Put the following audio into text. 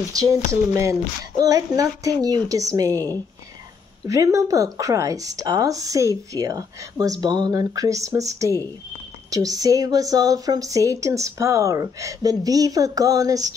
Gentlemen, let nothing you dismay. Remember Christ, our Savior, was born on Christmas Day to save us all from Satan's power when we were gone astray.